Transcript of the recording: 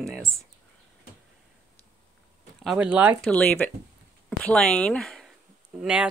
This. I would like to leave it plain,